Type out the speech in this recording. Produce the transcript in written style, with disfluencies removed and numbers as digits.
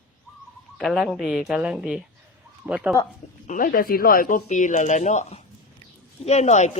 กำลังดี กำลังดี บ่ต้อง มันก็สิ 100 กว่าปีแล้วล่ะเนาะ ยายน้อย